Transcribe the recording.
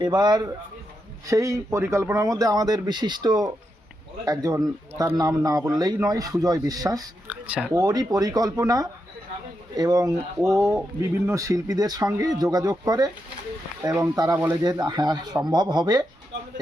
এবার সেই পরিকল্পনার মধ্যে আমাদের বিশিষ্ট একজন, তার নাম না বললেই নয়, সুজয় বিশ্বাস। আচ্ছা। ওরই পরিকল্পনা এবং ও বিভিন্ন শিল্পীদের সঙ্গে যোগাযোগ করে এবং তারা বলে যে হ্যাঁ, সম্ভব হবে।